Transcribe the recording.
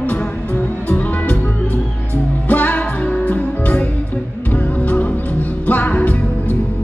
Why do you play with my heart? Why do you?